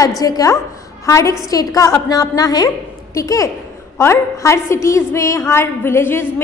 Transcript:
राज्य का, हर एक स्टेट का अपना अपना है, ठीक है। और हर सिटीज़ में, हर विलेजेस में।